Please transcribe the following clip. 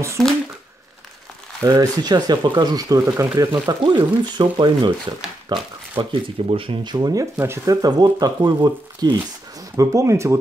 Samsung. Сейчас я покажу, что это конкретно такое, и вы все поймете. Так, в пакетике больше ничего нет. Значит, это вот такой вот кейс. Вы помните, вот